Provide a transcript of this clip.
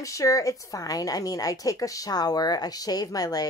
Sure it's fine. I mean, I take a shower, I shave my legs.